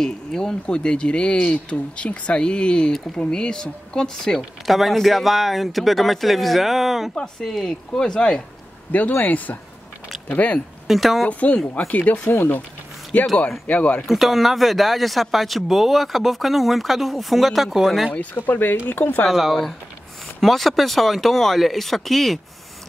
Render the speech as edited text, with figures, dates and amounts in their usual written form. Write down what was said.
Eu não cuidei direito, tinha que sair, compromisso. Aconteceu. Tava indo gravar em programa de televisão. Não passei coisa, olha, deu doença. Tá vendo? Então, deu fungo, aqui, deu fundo. E agora? E agora? Então, na verdade, essa parte boa acabou ficando ruim por causa do fungo atacou, né? Isso que eu falei. E como faz agora? Ó. Mostra, pessoal. Então, olha, isso aqui.